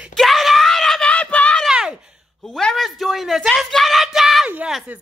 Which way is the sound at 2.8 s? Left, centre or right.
Centre.